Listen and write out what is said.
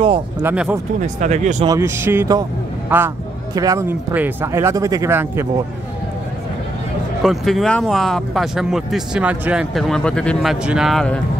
La mia fortuna è stata che io sono riuscito a creare un'impresa e la dovete creare anche voi. Continuiamo a... c'è moltissima gente, come potete immaginare.